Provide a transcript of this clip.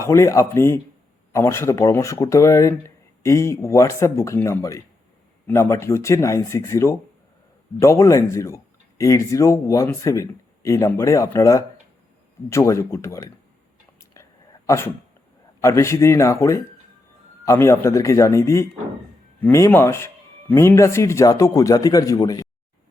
তাহলে আপনি আমার সাথে পরামর্শ করতে পারেন এই হোয়াটসঅ্যাপ বুকিং নাম্বারে। নাম্বারটি হচ্ছে 9609908017। এই নাম্বারে আপনারা যোগাযোগ করতে পারেন। আসুন, আর বেশি দেরি না করে আমি আপনাদেরকে জানিয়ে দিই, মে মাস মীন রাশির জাতক ও জাতিকার জীবনে।